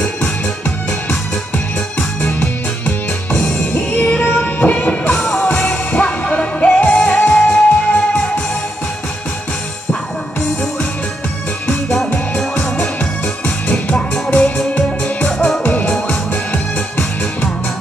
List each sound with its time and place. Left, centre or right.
2.8 s music: left
11.6 s music: centre
13.7 s music: centre
15.6 s music: left